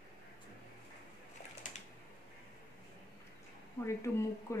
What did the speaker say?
ওর একটু মুখ করে।